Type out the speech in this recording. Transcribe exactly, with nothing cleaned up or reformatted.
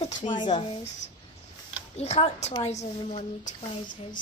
The Tweezer. Tweezers. You can't tweezers in one, you tweezers.